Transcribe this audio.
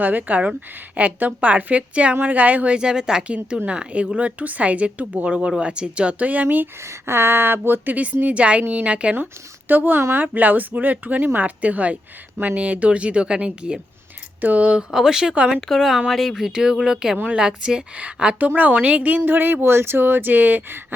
হবে, কারণ একদম পারফেক্ট যে আমার গায়ে হয়ে যাবে তা কিন্তু না। এগুলো একটু সাইজে একটু বড় বড় আছে। যতই আমি 32 নিয়ে যাই নিই না কেন, তবু আমার ব্লাউজগুলো একটুখানি মারতে হয়, মানে দর্জি দোকানে গিয়ে। তো অবশ্যই কমেন্ট করো আমার এই ভিডিওগুলো কেমন লাগছে। আর তোমরা অনেক দিন ধরেই বলছো যে